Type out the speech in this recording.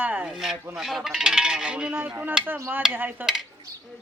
नाही कोणाचं आता कोणी कोणाला कुणी नाही कुणाचं, माझे हाय तर.